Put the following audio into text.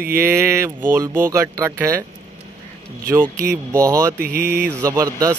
ये वोल्वो का ट्रक है जो कि बहुत ही ज़बरदस्त।